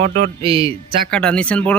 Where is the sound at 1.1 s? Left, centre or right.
Centre.